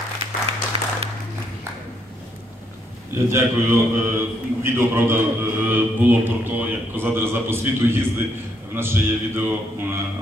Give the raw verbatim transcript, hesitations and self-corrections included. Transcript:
Я дякую. Відео, правда, було про те, як коза Дереза по світу їздить. В нас ще є відео.